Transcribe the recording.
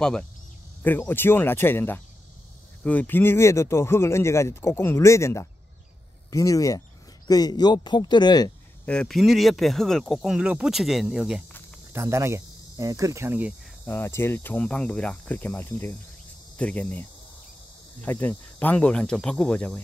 밥을. 그리고 지온을 낮춰야 된다. 그 비닐 위에도 또 흙을 얹어가지고 꼭꼭 눌러야 된다. 비닐 위에. 그 요 폭들을 비닐 옆에 흙을 꼭꼭 눌러 붙여줘야 된다. 여기에. 단단하게. 예, 그렇게 하는 게 제일 좋은 방법이라 그렇게 말씀드리겠네요. 하여튼 방법을 한 좀 바꿔보자고요.